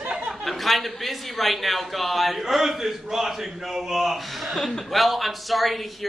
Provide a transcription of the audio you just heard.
I'm kind of busy right now, God. The earth is rotting, Noah. Well, I'm sorry to hear.